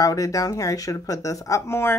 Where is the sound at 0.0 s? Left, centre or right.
Left.